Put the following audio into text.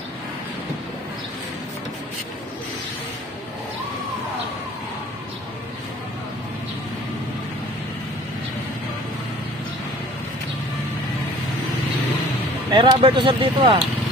May rubber to sir dito ah.